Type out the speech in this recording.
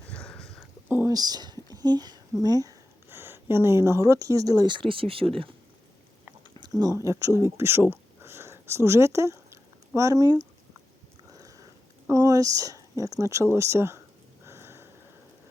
Ось, і я нею на город їздила і скрізь і всюди. Ну, як чоловік пішов служити в армію, ось, як почалося.